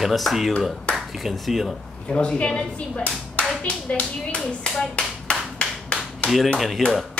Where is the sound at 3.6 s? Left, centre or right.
Left.